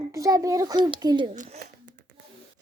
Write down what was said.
Güzel bir yere koyup geliyorum.